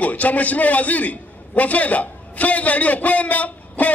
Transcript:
Cha Mheshimiwa Waziri wa Fedha, fedha iliyokwenda kwa